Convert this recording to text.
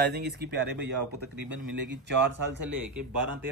Sizing इसकी प्यारे भैया आपको तकरीबन मिलेगी 4 साल से लेके 12-13।